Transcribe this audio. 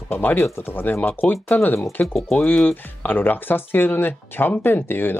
とかマリオットとかね、まあこういったのでも結構こういう落札系のね、キャンペーンっていうの